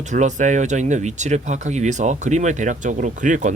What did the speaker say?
둘러싸여져 있는 위치를 파악하기 위해서 그림을 대략적으로 그릴 건데.